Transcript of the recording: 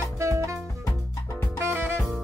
(no speech)